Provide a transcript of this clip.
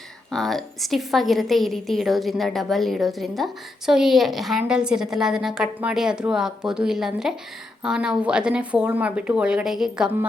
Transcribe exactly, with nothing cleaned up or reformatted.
Stiff ಆಗಿರುತ್ತೆ ಈ ರೀತಿ ಇಡೋದ್ರಿಂದ, ಡಬಲ್ ಇಡೋದ್ರಿಂದ. ಸೊ ಈ ಹ್ಯಾಂಡಲ್ಸ್ ಇರುತ್ತಲ್ಲ, ಅದನ್ನು ಕಟ್ ಮಾಡಿ ಆದರೂ ಹಾಕ್ಬೋದು, ಇಲ್ಲಾಂದರೆ ನಾವು ಅದನ್ನೇ ಫೋಲ್ಡ್ ಮಾಡಿಬಿಟ್ಟು ಒಳಗಡೆಗೆ ಗಮ್.